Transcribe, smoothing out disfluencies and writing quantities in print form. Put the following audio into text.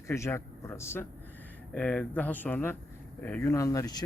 Çıkacak burası. Daha sonra Yunanlar için.